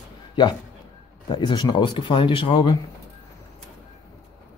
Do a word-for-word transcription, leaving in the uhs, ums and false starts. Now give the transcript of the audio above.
Ja, da ist er schon rausgefallen, die Schraube.